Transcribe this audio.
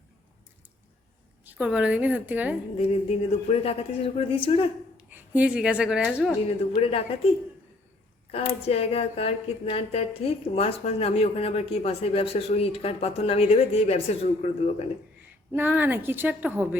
কি করবো বলো দেখি সত্যি করে? দিনে দিনে দুপুরে ডাকাতি শুরু করে দিয়েছে ওরা। গিয়ে জিজ্ঞাসা করে আসবো। দিনে দুপুরে ডাকাতি, কার জায়গা কার কি না তার ঠিক বাঁশ ফাঁস নামিয়ে ওখানে আবার কি বাঁশের ব্যবসা শুরু, ইট কাঠ পাথর নামিয়ে দেবে, দিয়ে ব্যবসা শুরু করে দেবে ওখানে। না না, কিছু একটা হবে।